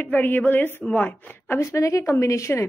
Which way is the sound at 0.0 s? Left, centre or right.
Left.